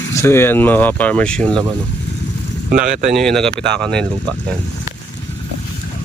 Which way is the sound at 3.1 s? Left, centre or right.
Centre.